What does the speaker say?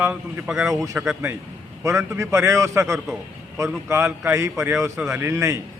तुमची पगार होऊ शकत नाही, परंतु मी पर्याय व्यवस्था करतो. परंतु काल काही पर्याय व्यवस्था झालेली नाही.